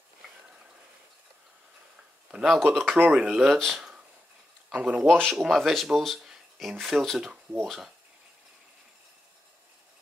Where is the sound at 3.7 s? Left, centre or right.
Centre.